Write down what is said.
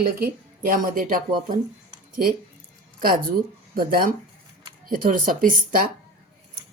की यामध्ये टाकू आपण ते काजू, बदाम, हे थोडासा पिस्ता.